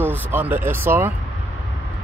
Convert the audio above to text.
On the SR.